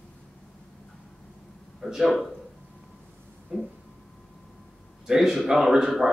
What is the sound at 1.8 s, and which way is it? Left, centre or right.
Speech, centre.